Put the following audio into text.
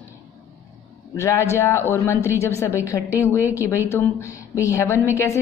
राजा और मंत्री जब सब इकट्ठे हुए कि भाई तुम भाई हेवन में कैसे